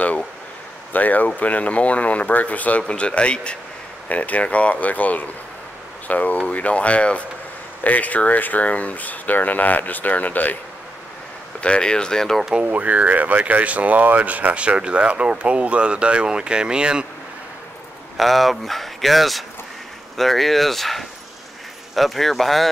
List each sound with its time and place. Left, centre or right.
0.9 s speech: left
11.6 s speech: centre
12.6 s speech: right
18.1 s speech: centre